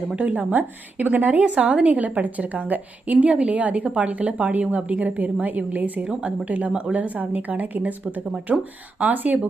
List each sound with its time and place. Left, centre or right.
0.2 s a woman's voice: right
9.0 s a woman's voice: right